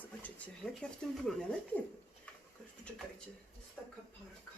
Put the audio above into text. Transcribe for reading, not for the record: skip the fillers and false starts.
Zobaczycie, jak ja w tym wyglądam. Ja nawet nie wiem. Poczekajcie, jest taka parka.